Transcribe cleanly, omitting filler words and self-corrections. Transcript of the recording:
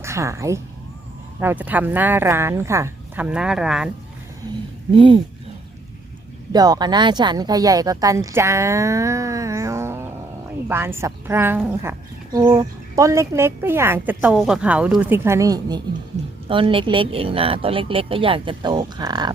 ขาย เราจะทำหน้าร้านค่ะทำหน้าร้าน นี่ ดอกอะหน้าฉันค่ะใหญ่กว่ากันจ้า โอ้ยบานสะพรั่งค่ะโอ้ต้นเล็กๆก็อยากจะโตกว่าเขาดูสิคะนี่นี่ ต้นเล็กๆเองนะต้นเล็ก ๆ ก็อยากจะโตค่ะ